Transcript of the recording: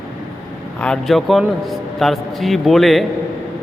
আর যখন তার স্ত্রী বলে।